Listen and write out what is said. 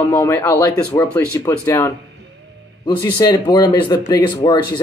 Moment. I like this wordplay she puts down. Lucy said boredom is the biggest word she's